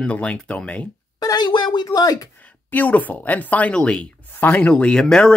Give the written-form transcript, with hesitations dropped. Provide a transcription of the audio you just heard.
In the length domain, but anywhere we'd like. Beautiful. And finally, finally, America.